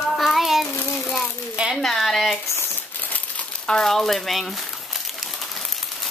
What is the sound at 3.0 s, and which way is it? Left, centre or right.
Crumpling, left.